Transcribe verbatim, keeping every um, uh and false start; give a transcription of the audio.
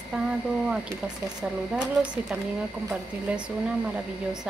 Estado? Aquí pasé a saludarlos y también a compartirles una maravillosa.